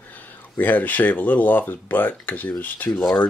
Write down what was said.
We had to shave a little off his butt because he was too large.